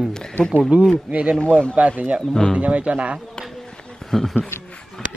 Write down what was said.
ဖိပိာ်ဒူ မ့ၢ်လၢနမိၢ်နပၢ်သ့ၣ်ညါ နမိၢ်သ့ၣ်ညါဝဲကၠီနၤ.